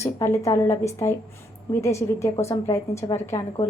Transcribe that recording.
ఫలితాలు లభిస్తాయి. విదేశీ విద్య కోసం ప్రయత్నించే వారికి అనుకూల.